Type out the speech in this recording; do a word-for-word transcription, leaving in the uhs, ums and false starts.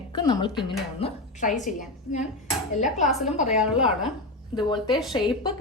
നമ്മൾക്ക് ഇങ്ങനെ ഒന്ന് ട്രൈ ചെയ്യാൻ. ഞാൻ എല്ലാ ക്ലാസ്സിലും പറയാറുള്ളതാണ്, ഇതുപോലത്തെ ഷേപ്പ്.